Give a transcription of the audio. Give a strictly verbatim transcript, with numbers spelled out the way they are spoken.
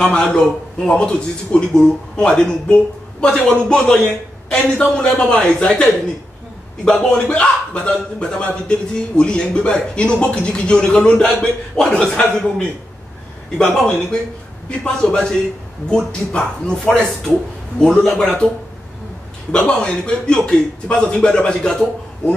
Wọ́n máa lọ, wọ́n wa mọ́tò títí tí kò ní gbòòrò, wọ́n wà dénú gbó. Bọ́n ṣe wọnú gbó lọ yẹn, ẹni tán mú lọ, ẹ máa máa excited ni. Ìgbàgbọ́ wọn ni pé, ah, ìgbà tá máa fi débi tí wòlíì yẹn ń gbé báyìí, inú gbó kìjikìji, oníkan ló ń dá gbé. What does that even mean? Ìgbàgbọ́ àwọn yẹn ni pé bí pásítọ̀ bá ṣe go deeper nínú forest tó, òun ló lágbára tó. Ìgbàgbọ́ àwọn yẹn ni pé bí òkè tí pásítọ̀ ti ń gbàdúrà bá ṣe ga tó, òun.